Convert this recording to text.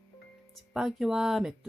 찌빠기와.